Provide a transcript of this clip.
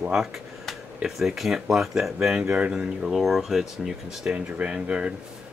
Block. If they can't block that Vanguard, and then your Laurel hits and you can stand your Vanguard.